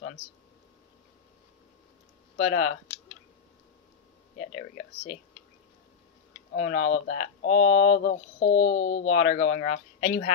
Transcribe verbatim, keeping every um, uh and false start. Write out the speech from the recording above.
Ones. But, uh, yeah, there we go. See? Own all of that. All the whole water going around. And you have